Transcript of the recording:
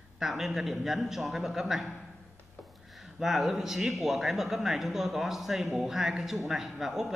tạo nên cái điểm nhấn cho cái bậc cấp này. Và ở vị trí của cái bậc cấp này chúng tôi có xây bổ hai cái trụ này và ốp.